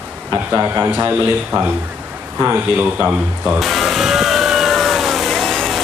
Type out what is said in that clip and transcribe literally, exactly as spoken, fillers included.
อัตราการใช้เมล็ดพันธุ์ ห้า กิโลกรัมต่อ